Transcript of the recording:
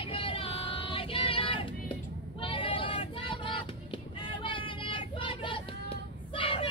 Could I get our?